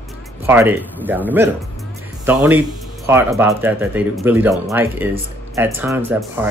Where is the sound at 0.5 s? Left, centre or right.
Centre.